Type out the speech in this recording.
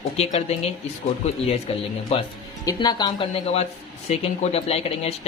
Okay कर देंगे, इस कोट को इरेज कर लेंगे। बस इतना काम करने के बाद second coat apply करेंगे।